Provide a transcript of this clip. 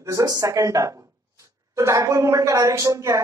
This is second dipole. तो dipole moment का direction क्या है?